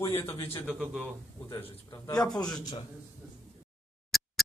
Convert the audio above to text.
Ogólnie to wiecie, do kogo uderzyć, prawda? Ja pożyczę.